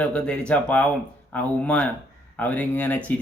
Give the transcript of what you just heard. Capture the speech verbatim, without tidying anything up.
ഒക്കെ ധരിച്ച ആ പാവം ആ ഉമ്മ അവരിങ്ങനെ ചിരി.